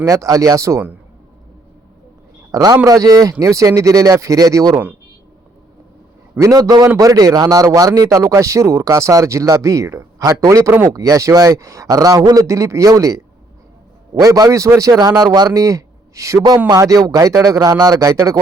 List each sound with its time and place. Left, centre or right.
0.0 s a man's voice: right
2.5 s a man's voice: right
6.4 s a man's voice: right